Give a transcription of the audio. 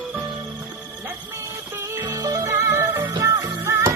Let me be there in your mind.